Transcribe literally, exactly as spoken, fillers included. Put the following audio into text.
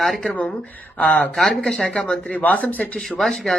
కార్యక్రమం ఆ, కార్మిక శాఖ మంత్రి వాసంశెట్టి సుభాష్ గారు.